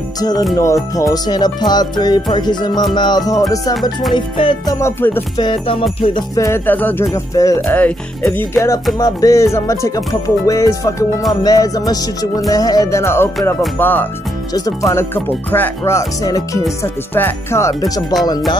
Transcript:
To the North Pole, Santa pop 3 perkies in my mouth hole. December 25th, I'ma plead the fifth, I'ma plead the fifth as I drink a fifth, ayy. If you get up in my biz, I'ma take a purple ways, fucking with my meds, I'ma shoot you in the head, then I open up a box just to find a couple crack rocks. Santa can't suck his fat cock, bitch, I'm ballin'